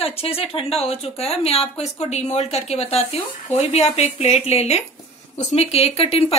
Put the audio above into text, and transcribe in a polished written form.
अच्छे से ठंडा हो चुका है। मैं आपको इसको डीमोल्ड करके बताती हूँ। कोई भी आप एक प्लेट ले लें, उसमें केक का टिन।